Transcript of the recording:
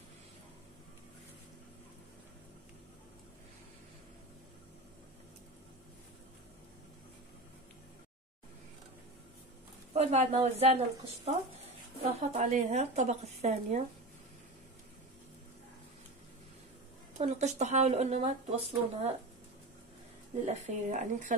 بعد ما وزعنا القشطة راح أحط عليها الطبقة الثانية. القشطة حاولوا انه ما توصلونها للأخير، يعني.